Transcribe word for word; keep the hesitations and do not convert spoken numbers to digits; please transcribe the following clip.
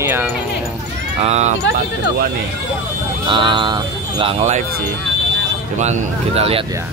Yang uh, part kedua nih, uh, nggak nge-live sih, cuman kita lihat ya.